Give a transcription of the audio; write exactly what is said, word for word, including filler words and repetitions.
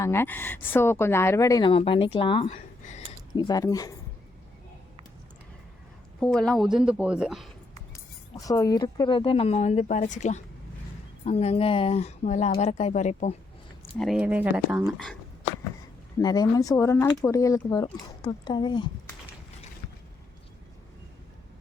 So கொஞ்சம் அறுவடை நம்ம பண்ணிக்கலாம். இங்க பாருங்கள், பூவெல்லாம் உதிர்ந்து போகுது. ஸோ இருக்கிறத நம்ம வந்து பறிச்சுக்கலாம். அங்கங்கே முதல்ல அவரைக்காய் பறிப்போம். நிறையவே கிடக்காங்க. நிறைய மீன்ஸ் ஒரு நாள் பொரியலுக்கு வரும் தொட்டாவே.